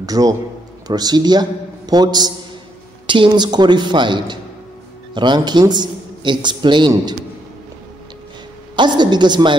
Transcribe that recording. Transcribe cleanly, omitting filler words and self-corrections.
Draw procedure, pots, teams qualified, rankings explained. As the biggest